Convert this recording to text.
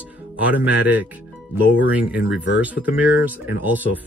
Automatic lowering in reverse with the mirrors, and also